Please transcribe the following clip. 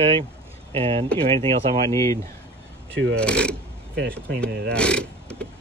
And you know, anything else I might need to finish cleaning it out.